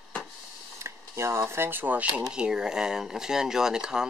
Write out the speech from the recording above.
Yeah, thanks for watching here, and if you enjoyed the content,